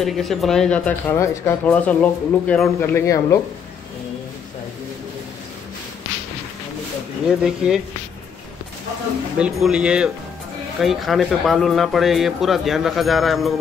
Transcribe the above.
तरीके से बनाया जाता है खाना। इसका थोड़ा सा लुक अराउंड कर लेंगे हम लोग। ये देखिए, बिल्कुल ये कहीं खाने पे बाल उल ना पड़े, ये पूरा ध्यान रखा जा रहा है हम लोग।